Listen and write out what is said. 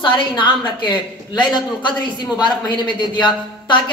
सारे इनाम रखे हैं। लैलतुल क़द्र इसी मुबारक महीने में दे दिया ताकि।